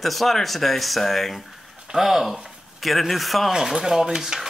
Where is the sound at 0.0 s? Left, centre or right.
Centre.